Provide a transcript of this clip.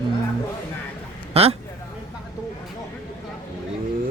ฮะ?